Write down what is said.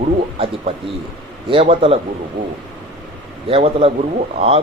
గురువు అధిపతి, దేవతల గురువు. దేవతల గురువు.